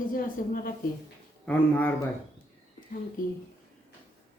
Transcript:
যে আছে ওনারা কে? আমার মার ভাই। নাম কি?